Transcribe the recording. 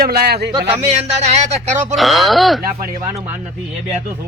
કેમ લાયા છે? તો તમે અંદાડે આયા તા કરો પર. એટલે પણ એવાનું માન નથી, એ બે તો.